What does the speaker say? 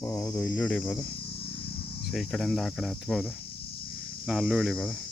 ಹೌದು, ಇಲ್ಲೂ ಇಳಿಬೋದು. ಸೊ ಈ ಕಡೆಯಿಂದ ಆ ಕಡೆ ಹತ್ಬೋದು, ಅಲ್ಲೂ ಇಳಿಬೋದು.